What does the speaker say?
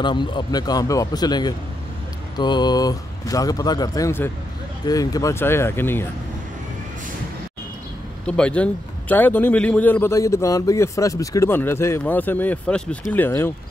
हम अपने काम पे वापस चलेंगे, तो जाके पता करते हैं इनसे कि इनके पास चाय है कि नहीं है। तो भाईजान चाय तो नहीं मिली मुझे, अलबत्ता ये दुकान पे ये फ्रेश बिस्किट बन रहे थे, वहाँ से मैं ये फ्रेश बिस्किट ले आया हूँ।